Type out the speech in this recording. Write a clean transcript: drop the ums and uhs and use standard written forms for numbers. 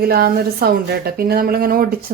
ാന്നൊരു sound കേട്ടോ. പിന്നെ നമ്മളിങ്ങനെ ഒടിച്ച്.